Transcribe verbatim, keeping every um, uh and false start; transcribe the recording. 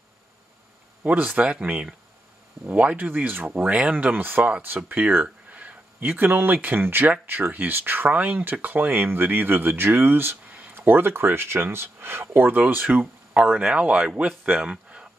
What does that mean? Why do these random thoughts appear? You can only conjecture he's trying to claim that either the Jews or the Christians or those who are an ally with them